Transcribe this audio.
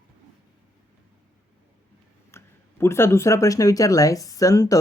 पुढचा दुसरा प्रश्न विचारला आहे, संत.